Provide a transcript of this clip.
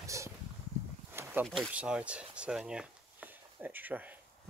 I've done both sides, so then your extra.